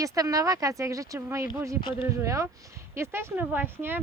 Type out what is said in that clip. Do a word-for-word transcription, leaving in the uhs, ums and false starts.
Jestem na wakacjach, rzeczy w mojej buzi podróżują. Jesteśmy właśnie